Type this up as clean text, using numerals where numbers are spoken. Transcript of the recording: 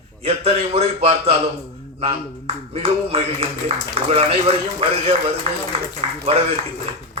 எத்தனை முறை பார்த்தாலும் நான் மிகவும் மகிழ்கின்றேன். உங்கள் அனைவரையும் வருக வருக என்று வரவேற்கின்றேன்.